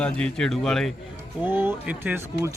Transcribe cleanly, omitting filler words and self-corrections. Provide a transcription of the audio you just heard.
جی جھیڑو والے، اوہ ایتھے سکول۔